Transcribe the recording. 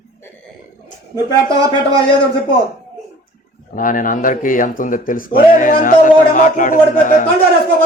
నువ్వు పెడతావా పెట్టవా ఏదో ఒకటి చెప్పు. నేను అందరికీ ఎంత ఉందో తెలుసుకొని ఒరేయ్, నువ్వంతా ఓడమ్మా, మాట్లాడుతున్నా. ఓడిపోతే కండువా వేసుకో.